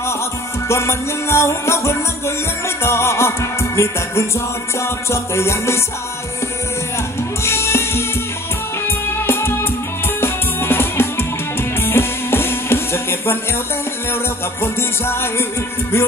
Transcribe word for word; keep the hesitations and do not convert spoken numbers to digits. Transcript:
ก็มันยังเหงาเขาคนนั้นก็ยังไม่ตอบมีแต่คุณชอบชอบชอบแต่ยังไม่ใช่ จะเก็บวันเอวเต้นเร็วๆกับคนที่ใช่ วิว